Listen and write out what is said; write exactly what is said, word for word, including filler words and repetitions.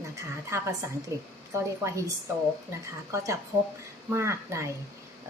นะคะ ถ้าภาษาอังกฤษก็เรียกว่า heat stroke นะคะ ก็จะพบมากใน